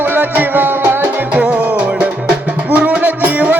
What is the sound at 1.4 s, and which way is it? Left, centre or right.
Music, right.